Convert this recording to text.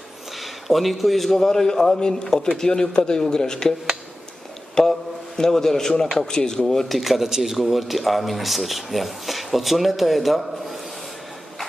Oni koji izgovaraju amin, opet i oni upadaju u greške, pa ne vode računa kako će izgovoriti, kada će izgovoriti amin i slično. Jel? Od sunneta je da